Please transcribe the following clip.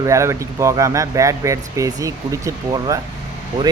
வேலை வெட்டிக்கு போகாமல் பேட் பேட்ஸ் பேசி குடிச்சிட்டு போடுற ஒரே.